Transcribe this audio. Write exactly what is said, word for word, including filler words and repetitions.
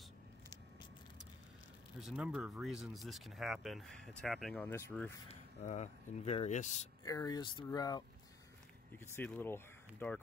There's a number of reasons this can happen. It's happening on this roof uh, in various areas throughout. You can see the little dark